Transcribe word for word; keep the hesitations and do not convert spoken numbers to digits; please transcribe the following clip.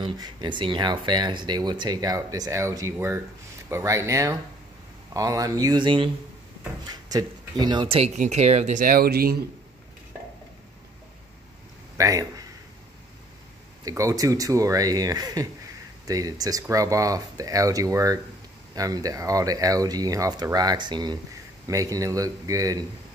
And seeing how fast they will take out this algae work. But right now, all I'm using to, you know, taking care of this algae, bam, the go-to tool right here to, to scrub off the algae work, I mean, the, all the algae off the rocks and making it look good.